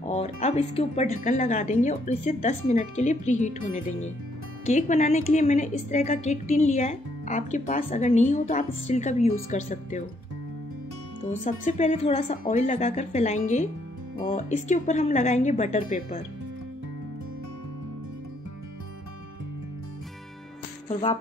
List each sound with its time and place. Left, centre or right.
0.0 s speech: centre
11.4 s speech: centre
20.9 s music: centre